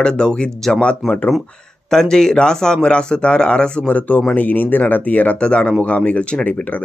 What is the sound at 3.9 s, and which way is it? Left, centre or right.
Speech, left.